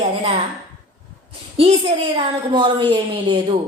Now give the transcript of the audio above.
అనినా ఈ శరీరానికి మూలము ఏమీ లేదు.